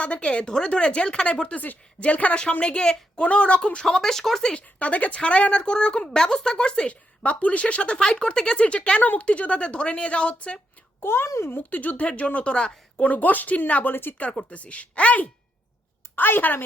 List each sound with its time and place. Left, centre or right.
0.0 s speech: left
1.5 s speech: left
3.8 s speech: centre
4.6 s speech: left
6.9 s speech: left
11.0 s a child's voice: left
11.7 s speech: left
13.0 s speech: left
13.9 s a woman's voice: left
14.3 s speech: left
16.1 s a woman's voice: left